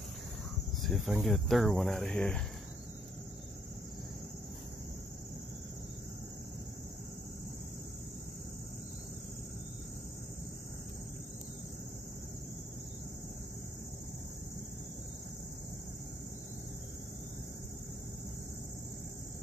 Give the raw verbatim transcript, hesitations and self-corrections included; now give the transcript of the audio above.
See if I can get a third one out of here.